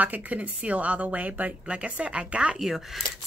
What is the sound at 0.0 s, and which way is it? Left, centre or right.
A woman's voice, right.